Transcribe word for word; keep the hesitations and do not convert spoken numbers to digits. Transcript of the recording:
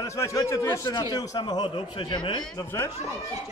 Ale słuchajcie, chodźcie tu jeszcze na tył samochodu, przejdziemy, dobrze?